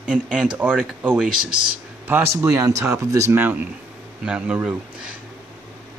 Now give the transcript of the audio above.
An Antarctic oasis, possibly on top of this mountain, Mount Meru.